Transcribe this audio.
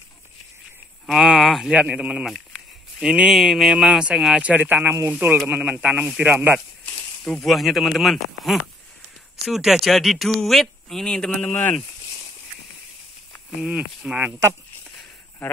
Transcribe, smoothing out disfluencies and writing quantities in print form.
Ah, lihat nih teman-teman. Ini memang sengaja ditanam muntul teman-teman, tanam ubi rambat. Tuh buahnya teman-teman. Sudah jadi duit ini teman-teman. Mantap.